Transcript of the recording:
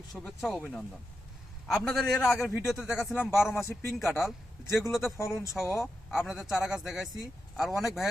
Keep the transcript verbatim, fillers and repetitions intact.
শুভেচ্ছা ও অভিনন্দন। আপনাদের এর আগের ভিডিওতে দেখাছিলাম বারো মাসি পিঙ্ক কাঁঠাল, যেগুলোতে ফলন সহ আপনাদের চারা গাছ দেখাইছি। আর অনেক ভাই।